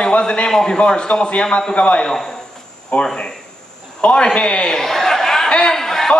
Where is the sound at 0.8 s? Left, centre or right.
Left.